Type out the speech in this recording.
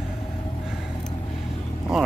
All